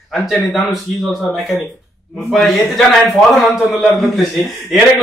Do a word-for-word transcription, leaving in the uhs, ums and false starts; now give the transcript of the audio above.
ಅಂಚನೆ Dhanush is also mechanic. ಮುಲ್ಪ ಏತ್ ಜನ ಏನ್ ಫಾಲೋ ಮಂತೊಂದುಲ್ಲ ಗೊತ್ತಿಜ್ಜಿ. ಏರೆಗ್ಲ.